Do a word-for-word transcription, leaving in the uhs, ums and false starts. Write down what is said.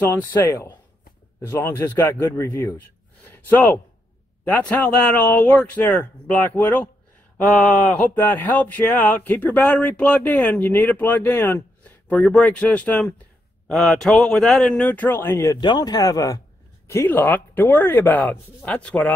On sale, as long as it's got good reviews. So that's how that all works there, Black Widow. Uh, hope that helps you out. Keep your battery plugged in. You need it plugged in for your brake system. Uh, tow it with that in neutral, and you don't have a key lock to worry about. That's what I